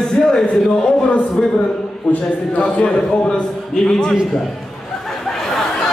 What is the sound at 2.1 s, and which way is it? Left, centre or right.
A man's voice, left.